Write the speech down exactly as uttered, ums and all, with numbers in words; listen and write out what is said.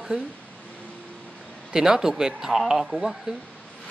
Khứ thì nó thuộc về thọ của quá khứ.